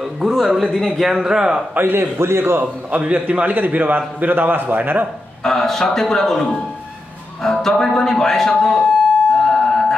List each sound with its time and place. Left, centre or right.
0.0 s a sound: centre
0.6 s a man's voice: centre
1.8 s a man's voice: right
2.6 s a man's voice: right
5.4 s speech: centre
9.4 s a sound: centre